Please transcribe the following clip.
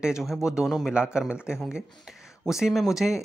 जो है वो दोनों मिलाकर मिलते होंगे। उसी में मुझे।